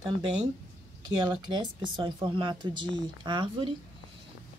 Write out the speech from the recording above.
Também, que ela cresce, pessoal, em formato de árvore.